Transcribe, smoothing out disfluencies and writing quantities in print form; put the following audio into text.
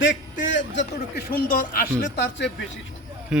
দেখতে যতটুকু সুন্দর, আসলে তার চেয়ে বেশি সুন্দর।